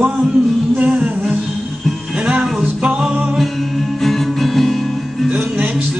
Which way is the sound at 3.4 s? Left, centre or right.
Centre.